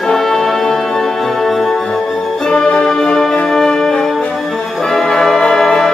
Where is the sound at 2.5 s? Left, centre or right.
Left.